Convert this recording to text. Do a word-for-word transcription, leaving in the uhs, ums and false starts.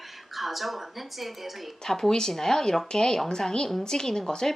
가져왔는지에 대해서 자, 보이시나요? 이렇게 영상이 움직이는 것을.